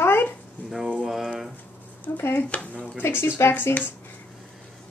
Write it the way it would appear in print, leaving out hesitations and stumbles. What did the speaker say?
No, Okay. Taksies, Nobody just backsies.